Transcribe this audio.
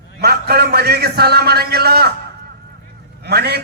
ಮಕ್ಕಳ ಮದುವೆಗೆ ಸಾಲ ಮಾಡಂಗಿಲ್ಲ, ಮನೆ.